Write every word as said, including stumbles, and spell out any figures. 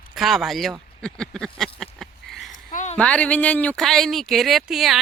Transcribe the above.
ખાવા લ્યો. મારી વિનયનું ખાય નહીં ઘરેથી.